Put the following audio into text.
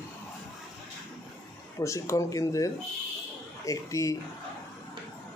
প্রশিক্ষণ কেন্দ্রের একটি।